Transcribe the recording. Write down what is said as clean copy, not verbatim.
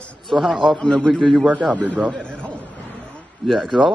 So how often a week do you work out, big bro? At home. Yeah, because a